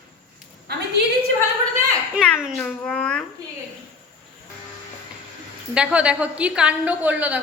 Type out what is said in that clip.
আমি দিয়ে দিচ্ছি, ভালো করে দেখ। না, আমি নেবো। ঠিক আছে। দেখো দেখো কি কাণ্ড করলো দেখো।